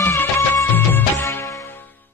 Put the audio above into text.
(no speech)